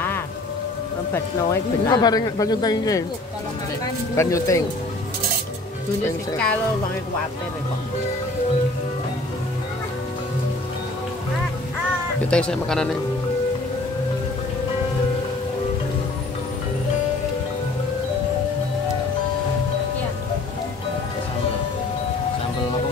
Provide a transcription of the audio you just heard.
Obat noe Engko bareng banyu teng iki. Banyu teng. Dunia sing kalau wong kuwatir kok. Kita isi makanannya. Sambel. Sambel apa?